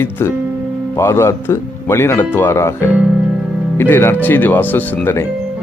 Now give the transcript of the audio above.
பாதுகாத்து வழி நடத்துவாராக. இன்றைய நற்செய்தி வாச சிந்தனை.